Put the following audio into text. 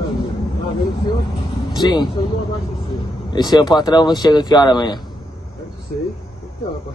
Tá vendo, senhor? Sim. O senhor não abasteceu. E seu patrão chega que hora amanhã? Eu não sei. Então,